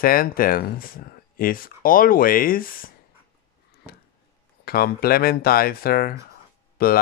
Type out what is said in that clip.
Sentence is always complementizer plus